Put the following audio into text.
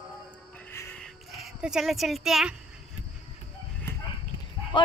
तो चलो चलते हैं। और।